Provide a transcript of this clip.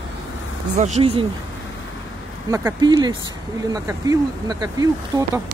За жизнь накопились или накопил кто-то.